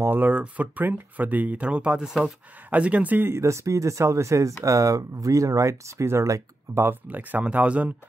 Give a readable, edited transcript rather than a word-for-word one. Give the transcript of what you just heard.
Smaller footprint for the thermal pad itself. As you can see, the speed itself, it says read and write speeds are like above like 7,000.